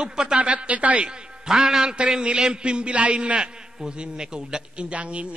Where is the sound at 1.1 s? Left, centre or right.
Right.